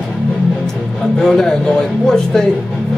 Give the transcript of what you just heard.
Отправляю новой почтой.